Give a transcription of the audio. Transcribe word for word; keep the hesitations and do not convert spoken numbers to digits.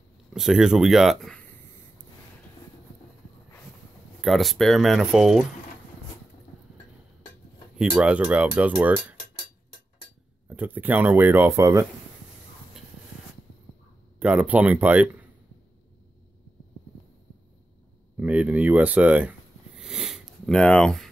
So here's what we got. Got a spare manifold. Heat riser valve does work. I took the counterweight off of it. Got a plumbing pipe made in the U S A. Now,